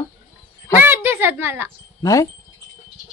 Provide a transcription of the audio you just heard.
नाही दिसत मला. नाही.